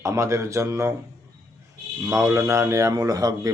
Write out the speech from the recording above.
আমাদের জন্য মাওলানা নিয়ামুল হক।